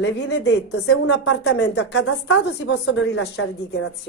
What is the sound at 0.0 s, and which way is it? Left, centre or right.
Speech, left.